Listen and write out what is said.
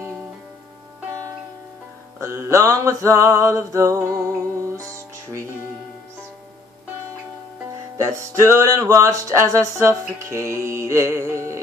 Along with all of those trees that stood and watched as I suffocated.